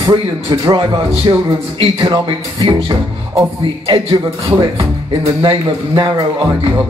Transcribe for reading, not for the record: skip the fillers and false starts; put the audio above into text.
Freedom to drive our children's economic future off the edge of a cliff in the name of narrow ideology.